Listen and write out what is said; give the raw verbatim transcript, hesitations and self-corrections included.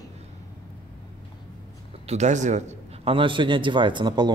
Туда сделать? Она сегодня одевается на полом.